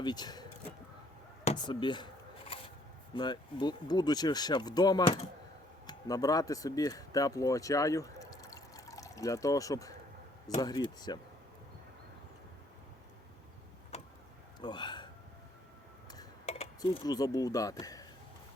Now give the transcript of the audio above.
Навіть собі, будучи ще вдома, набрати собі теплого чаю для того, щоб загрітися. Ох. Цукру забув дати.